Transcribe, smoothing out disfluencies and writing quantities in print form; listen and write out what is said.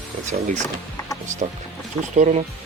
Оця лиска. Ось так. В цю сторону.